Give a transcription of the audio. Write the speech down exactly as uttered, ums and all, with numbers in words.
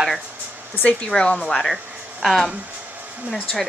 Ladder. The safety rail on the ladder. Um, I'm gonna try to